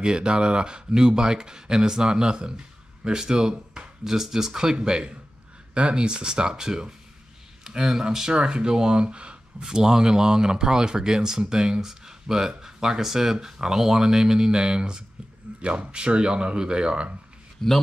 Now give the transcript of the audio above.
Get da da da new bike, and it's not nothing. They're still just clickbait. That needs to stop too. And I'm sure I could go on long and long, and I'm probably forgetting some things, but like I said, I don't want to name any names. Y'all sure y'all know who they are.